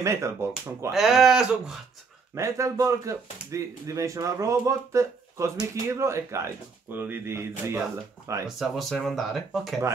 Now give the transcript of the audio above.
Metalborg, sono quattro. Sono quattro. Metalborg, Dimensional Robot, Cosmic Hero e Kaiju, quello lì di Ziel. Vai. Posso mandare? Ok. Vai.